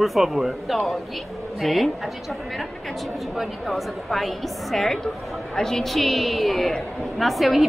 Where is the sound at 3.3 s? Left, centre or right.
Centre.